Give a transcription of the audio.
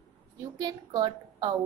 You can cut out.